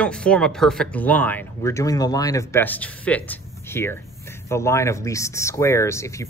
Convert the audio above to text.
Don't form a perfect line. We're doing the line of best fit here, the line of least squares, if you